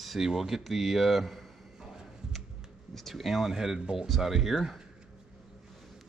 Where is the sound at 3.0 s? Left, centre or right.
Centre.